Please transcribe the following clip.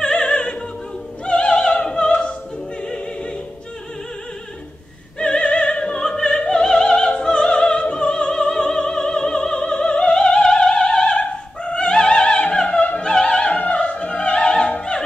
Prega che un giorno stringere e la devosa. Prega che un giorno stringere.